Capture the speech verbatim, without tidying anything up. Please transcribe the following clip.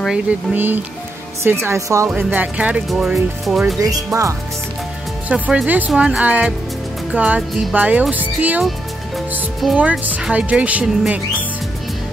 Rated me since I fall in that category for this box. So for this one, I got the BioSteel Sports Hydration Mix.